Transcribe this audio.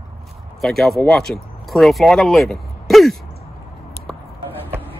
Thank y'all for watching. Crib Florida Living. Peace.